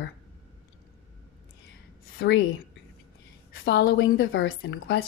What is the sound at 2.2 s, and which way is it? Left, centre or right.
Speech, left.